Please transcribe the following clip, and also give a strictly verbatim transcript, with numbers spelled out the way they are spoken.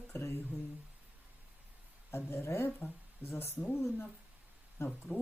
Кригою, а дерева заснули навкруги.